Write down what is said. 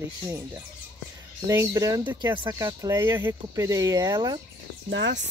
Olha que linda. Lembrando que essa Cattleya eu recuperei ela na